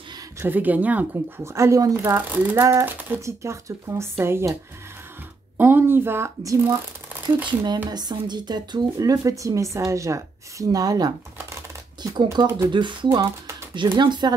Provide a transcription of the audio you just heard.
Je l'avais gagné un concours. Allez, on y va. La petite carte conseil. On y va. Dis-moi que tu m'aimes, Sandy Tattoo. Le petit message final qui concorde de fou, hein. Je viens de faire